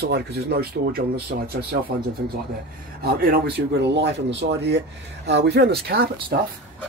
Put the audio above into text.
Side, because there's no storage on this side, so cell phones and things like that. And obviously we've got a light on the side here. We found this carpet stuff.